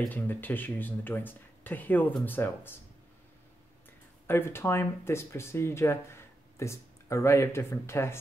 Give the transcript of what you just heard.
The tissues and the joints to heal themselves. Over time, this procedure, this array of different tests,